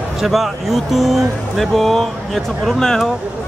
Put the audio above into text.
Třeba YouTube nebo něco podobného?